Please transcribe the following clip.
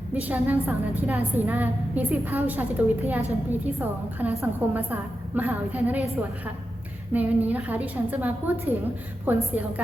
ดิฉันนางสาวนันทิดาศรีนาคนิสิตภาควิชาจิตวิทยาชั้นปีที่ 2 คณะสังคมศาสตร์ มหาวิทยาลัยนเรศวรค่ะ ในวันนี้นะคะ ดิฉันจะมาพูดถึงผลเสียของการ